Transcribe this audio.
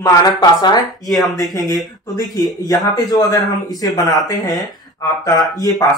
मानक पासा है ये हम देखेंगे। तो देखिए यहाँ पे जो अगर हम इसे बनाते हैं आपका ये पासा।